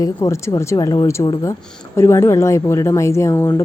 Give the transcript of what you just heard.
കുറച്ച് കുറച്ച് വെള്ളം ഒഴിച്ച് കൊടുക്കുക. ഒരുപാട് വെള്ളമായി പോലെ മൈദ ആയതുകൊണ്ട്.